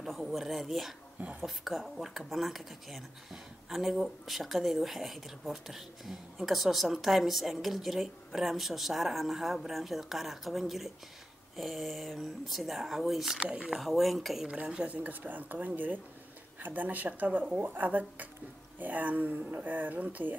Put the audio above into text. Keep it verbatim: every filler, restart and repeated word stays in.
Dhaho waraadiyaha oo qofka warka banaanka ka keena. Anigu shaqadeyda waxay ahayd reporter, inkastoo sometimes aan geli jiray barnaamij soo saare aan ahaa, barnaamijyada qaar aan qaban jiray, sida caweyska iyo haweenka iyo barnaamijyadas, inkastoo aan qaban jiray, haddana shaqada ugu adag ee aan runtii.